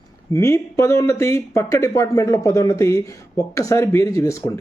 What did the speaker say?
మీ పదోన్నతి, పక్క డిపార్ట్మెంట్లో పదోన్నతి ఒక్కసారి బేరీజు వేసుకోండి.